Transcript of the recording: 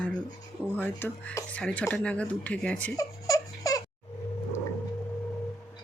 আর ও হয়তো 6:30 নাগাদ উঠে গেছে।